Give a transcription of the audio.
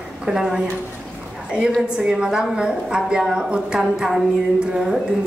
Quella noia. Io penso che Madame abbia 80 anni dentro.